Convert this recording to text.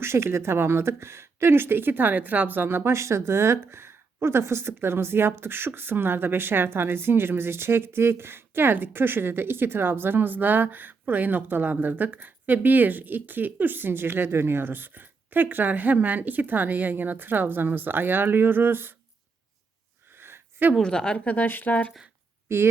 Bu şekilde tamamladık. Dönüşte iki tane trabzanla başladık. Burada fıstıklarımızı yaptık. Şu kısımlarda beşer tane zincirimizi çektik. Geldik köşede de iki trabzanımızla burayı noktalandırdık. Ve 1, 2, 3 zincirle dönüyoruz. Tekrar hemen iki tane yan yana trabzanımızı ayarlıyoruz. Ve burada arkadaşlar 1,